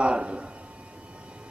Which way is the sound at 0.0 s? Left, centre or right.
Right.